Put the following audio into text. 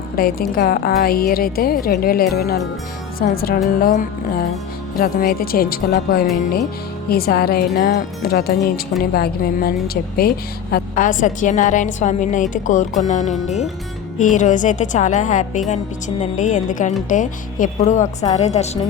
అప్పుడైతే ఇంకా ఆ ఇయర్ అయితే 2024 సంవత్సరంలో వ్రతం అయితే చేయించుకోలేకపోయామండి. ఈసారి అయినా వ్రతం చేయించుకునే భాగ్యం ఇమ్మని చెప్పి ఆ సత్యనారాయణ స్వామిని అయితే కోరుకున్నానండి. ఈ రోజు అయితే చాలా హ్యాపీగా అనిపించిందండి. ఎందుకంటే ఎప్పుడు ఒకసారి దర్శనం.